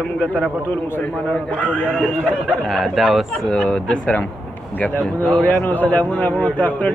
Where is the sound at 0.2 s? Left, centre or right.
Left.